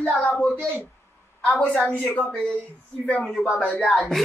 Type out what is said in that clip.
La rabote l. Apre sa, misye kanpe, li fè moun yo pa bay, l ale.